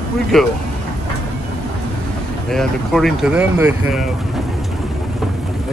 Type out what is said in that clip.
We go. And according to them, they have